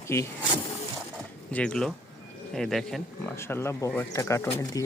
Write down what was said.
কি যেগুলো এই দেখেন মাশাআল্লাহ, বড় একটা কার্টুনে দিয়ে।